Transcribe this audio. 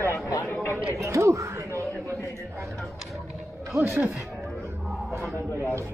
Whew. Oh shit.